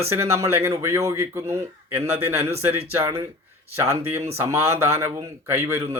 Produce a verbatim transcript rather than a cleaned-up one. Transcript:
മനസ്സിനെ നമ്മൾ എങ്ങനെ ഉപയോഗിക്കുന്നു എന്നതിനനുസരിച്ചാണ് ശാന്തിയും സമാധാനവും കൈവരുന്നത്.